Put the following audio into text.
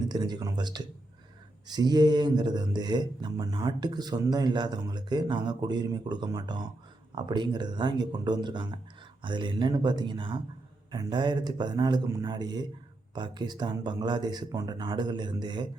தெரிஞ்சுக்கணும் ஃபஸ்ட்டு. சிஏஏங்கிறது வந்து நம்ம நாட்டுக்கு சொந்தம் இல்லாதவங்களுக்கு நாங்கள் குடியுரிமை கொடுக்க மாட்டோம் அப்படிங்கிறது தான் இங்கே கொண்டு வந்திருக்காங்க. அதில் என்னென்னு பார்த்தீங்கன்னா, 2014க்கு முன்னாடியே பாகிஸ்தான், பங்களாதேஷ் போன்ற நாடுகள்லேருந்து.